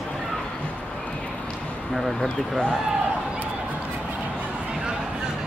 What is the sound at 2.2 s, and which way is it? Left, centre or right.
Speech, left.